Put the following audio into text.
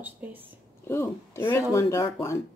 Space. Ooh, there is one dark one.